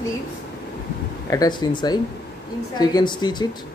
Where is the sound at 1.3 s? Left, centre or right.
Centre.